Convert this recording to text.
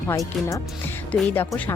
হয় কি না। তো এই দেখো।